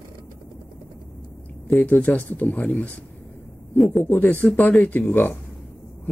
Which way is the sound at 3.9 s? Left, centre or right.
Left.